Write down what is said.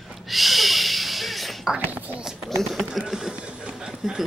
Shh.